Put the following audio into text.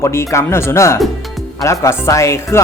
ปอดีกำเน่อสูเน่อ แล้วก็ใส่เครื่อ